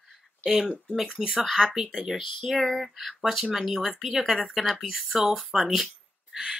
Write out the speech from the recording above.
It makes me so happy that you're here watching my newest video, because it's gonna be so funny.